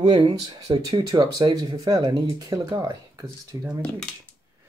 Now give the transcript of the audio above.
Wounds, so 2 2-up saves. If you fail any, you kill a guy, because it's 2 damage each.